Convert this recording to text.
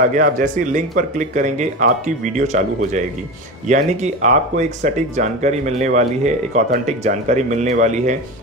आ गया। आप जैसे ही लिंक पर क्लिक करेंगे आपकी वीडियो चालू हो जाएगी, यानी कि आपको एक सटीक जानकारी मिलने वाली है, एक ऑथेंटिक जानकारी मिलने वाली है।